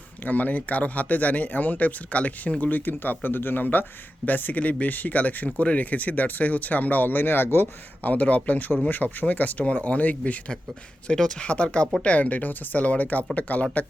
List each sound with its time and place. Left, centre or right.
0.3 s speech: left
8.1 s speech: left
11.1 s speech: centre